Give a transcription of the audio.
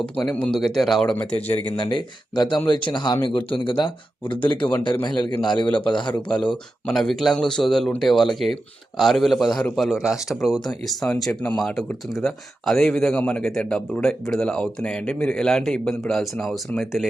ఒప్పుకొని ముందుకైతే రావడం అయితే జరిగిందండి. గతంలో ఇచ్చిన హామీ గుర్తుంది కదా, వృద్ధులకి ఒంటరి మహిళలకి 4016 రూపాయలు, మన వికలాంగుల సోదరులు ఉంటే వాళ్ళకి 6016 రూపాయలు రాష్ట్ర ప్రభుత్వం ఇస్తామని చెప్పిన మాట గుర్తుంది కదా. అదేవిధంగా మనకైతే డబ్బులు కూడా విడుదల అవుతున్నాయండి. మీరు ఎలాంటి ఇబ్బంది పడాల్సిన అవసరం అయితే లేదు.